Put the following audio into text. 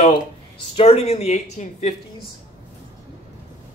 So, starting in the 1850s,